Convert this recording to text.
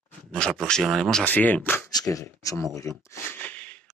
Nos aproximaremos a 100. Es que son mogollón.